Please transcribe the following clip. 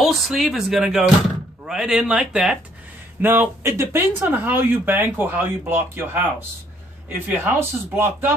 Whole sleeve is going to go right in like that. Now, it depends on how you bank or how you block your house. If your house is blocked up,